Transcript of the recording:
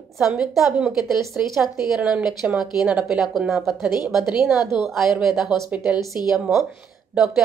സംയുക്താഭിമുഖ്യത്തിൽ സ്ത്രീ ശാക്തീകരണം ലക്ഷ്യമാക്കി നടപ്പിലാക്കുന്ന പദ്ധതി Badrinath Ayurveda hospital CMO doctor.